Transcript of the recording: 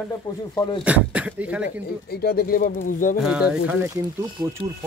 প্রচুর ফল হয়েছে। এইখানে কিন্তু এইটা দেখলে আপনি বুঝতে পারবেন। এখানে কিন্তু প্রচুর।